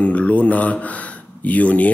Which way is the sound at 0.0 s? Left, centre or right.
Left.